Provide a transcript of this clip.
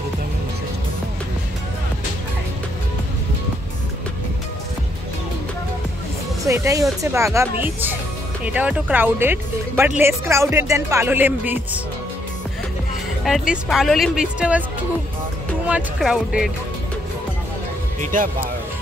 তো এটাই হচ্ছে বাগা বিচ। এটাও একটু crowded, but less crowded than Palolem beach. At least Palolem বিচটা was too much crowded. এটা।